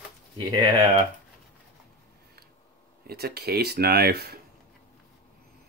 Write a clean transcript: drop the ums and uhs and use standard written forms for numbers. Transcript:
Yeah. It's a case knife.